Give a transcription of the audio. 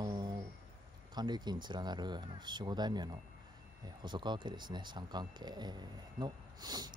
寒冷期に連なる守護大名の細川家ですね、三官家の。